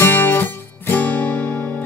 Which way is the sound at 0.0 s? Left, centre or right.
Left.